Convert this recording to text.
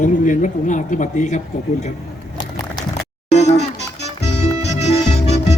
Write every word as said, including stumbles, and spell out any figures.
ของโรงเรียนวัดปงลาดบัดนี้ครับขอบคุณครับ นะครับ